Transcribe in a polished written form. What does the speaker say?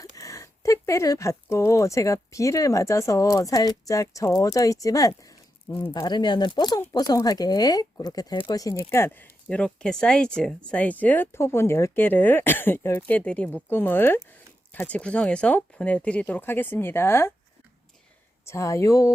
택배를 받고 제가 비를 맞아서 살짝 젖어 있지만 마르면은 뽀송뽀송하게 그렇게 될 것이니까 이렇게 사이즈 토분 10개를 10개들이 묶음을 같이 구성해서 보내드리도록 하겠습니다. 자, 요